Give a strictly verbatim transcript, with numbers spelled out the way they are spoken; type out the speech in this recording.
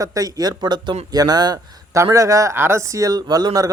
ஏற்படுத்தும் என தமிழக அரசியல் வல்லுநர்கள்.